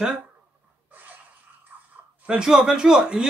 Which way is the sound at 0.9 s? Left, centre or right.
Right.